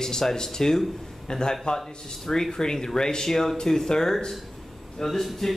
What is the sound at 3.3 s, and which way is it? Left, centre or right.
Speech, centre.